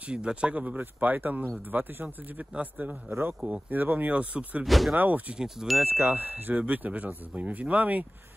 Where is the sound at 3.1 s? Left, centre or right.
Right.